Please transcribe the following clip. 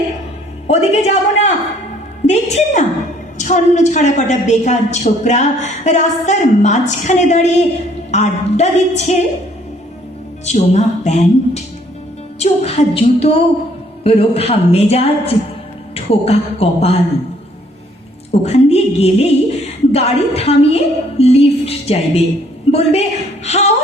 ওদিকে যাব না। দেখছেন না ছন্ন ছাড়া কটা বেকার ছোকরা রাস্তার মাঝখানে দাঁড়িয়ে আড্ডা দিচ্ছে। চোঙা প্যান্ট, চোখা জুতো, রোখা মেজাজ, ঠোকা কপাল। ওখান দিয়ে গেলেই গাড়ি থামিয়ে লিফট চাইবে, বলবে হাউ।